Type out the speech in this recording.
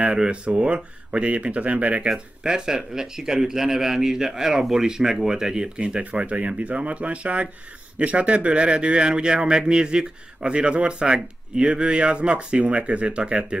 Erről szól, hogy egyébként az embereket persze sikerült lenevelni is, de alapból is megvolt egyébként egyfajta ilyen bizalmatlanság. És hát ebből eredően ugye, ha megnézzük, azért az ország jövője az maximum e között a kettő.